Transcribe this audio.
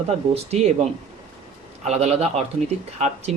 গোষ্ঠী এবং আলাদা আলাদা অর্থনৈতিক খাত।